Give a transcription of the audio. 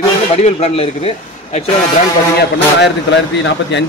இது வந்து வடிவேல் பிராண்டில் இருக்குது. ஆக்சுவலாக அந்த பிராண்ட் பார்த்தீங்க அப்படின்னா 1945.